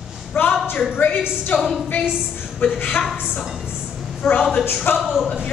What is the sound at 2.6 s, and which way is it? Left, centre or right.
Speech, left.